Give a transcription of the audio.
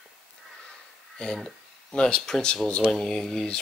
And most principles when you use